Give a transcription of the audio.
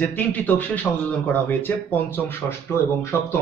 যে তিনটি তফসিল সংযোজন করা হয়েছে, পঞ্চম, ষষ্ঠ এবং সপ্তম।